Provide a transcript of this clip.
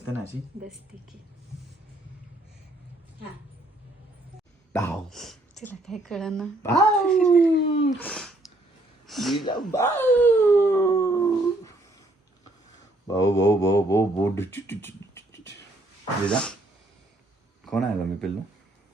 ना अशी. बसते की. हा. भाऊ. तिला काय कळना. भाऊ, जिजा, भाऊ भाऊ भाऊ भाऊ भाऊ भाऊ. जिजा, कोण आहे का मी पिल्लू?